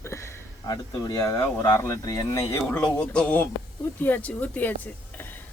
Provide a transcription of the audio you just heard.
அடுத்தபடியாக ஒரு அரை லிட்டர் எண்ணெயை உள்ள ஊற்றவும். ஊற்றியாச்சு ஊற்றியாச்சு.